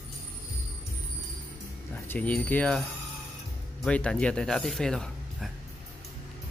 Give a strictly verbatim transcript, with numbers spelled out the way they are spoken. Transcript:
Chỉ nhìn cái vây tản nhiệt này đã thấy phê rồi. Đấy.